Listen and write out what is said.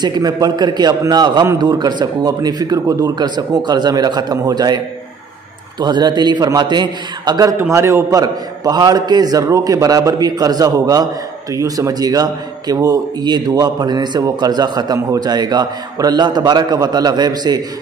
कि मैं पढ़ कर के अपना गम दूर कर सकूँ, अपनी फ़िक्र को दूर कर सकूँ, कर्ज़ा मेरा ख़त्म हो जाए। तो हज़रत अली फ़रमाते हैं अगर तुम्हारे ऊपर पहाड़ के ज़र्रों के बराबर भी कर्ज़ा होगा तो यूँ समझिएगा कि वो ये दुआ पढ़ने से वो कर्ज़ा ख़त्म हो जाएगा। और अल्लाह तबारक व तआला ग़ैब से।